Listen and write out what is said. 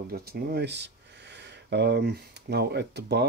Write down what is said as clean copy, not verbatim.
That's nice. Now at the